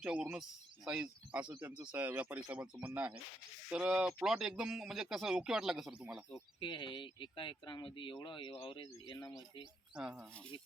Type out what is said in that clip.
वरूनच साईज असं त्यांचं व्यापारी साहेबांचं म्हणणं आहे. तर प्लॉट एकदम म्हणजे कसं ओके वाटला का सर तुम्हाला? ओके आहे. एका एकरामध्ये एवढं ॲव्हरेज येणं म्हणजे हा हा हा. हे.